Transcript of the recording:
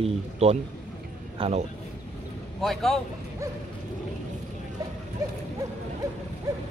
Tuấn, Hà Nội. Gọi câu.